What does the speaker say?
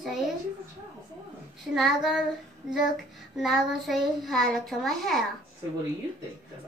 Show you. So now I'm gonna look. Now I'm gonna show you how I look to my hair. So what do you think?